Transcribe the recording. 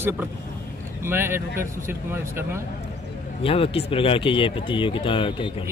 मैं एडवोकेट सुशील कुमार विश्वकर्मा। यहाँ पर किस प्रकार की ये प्रतियोगिता?